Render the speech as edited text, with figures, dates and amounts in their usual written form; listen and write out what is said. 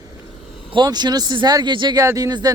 Komşunuz siz her gece geldiğinizde.